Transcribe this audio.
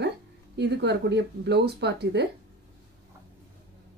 இதுக்கு வரக்கூடிய blouse part இது.